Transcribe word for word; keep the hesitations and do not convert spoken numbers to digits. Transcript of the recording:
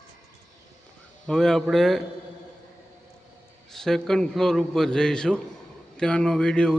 હવે આપણે second floor ઉપર જઈશું, ત્યાંનો વિડીયો.